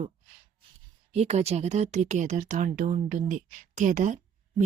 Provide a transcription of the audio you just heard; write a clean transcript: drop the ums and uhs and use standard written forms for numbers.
ఇక జగదాత్రి కేదార్తో అంటూ ఉంటుంది, కేదార్.